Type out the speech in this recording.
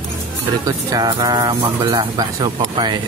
Berikut cara membelah bakso Popeye.